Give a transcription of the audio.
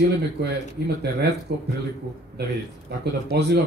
Koje imate retko priliku da vidite. Tako da pozivam.